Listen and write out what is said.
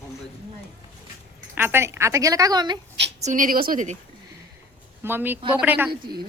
आता नाही, आता गेलं का गं मम्मी? जुने दिवस होते ते. मम्मी बोकडे का?